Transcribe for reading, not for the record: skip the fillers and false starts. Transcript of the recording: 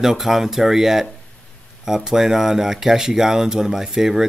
No commentary yet. Playing on Kashyyyk Island's one of my favorites.